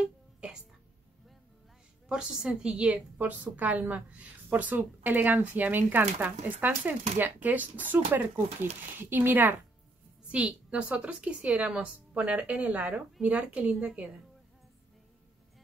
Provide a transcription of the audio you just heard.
Esta. Por su sencillez, por su calma, por su elegancia, me encanta. Es tan sencilla que es súper cookie. Y mirar, si nosotros quisiéramos poner en el aro, mirar qué linda queda.